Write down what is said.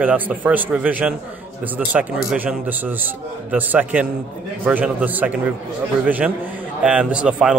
That's the first revision. This is the second revision. This is the second version of the second revision. And this is the final.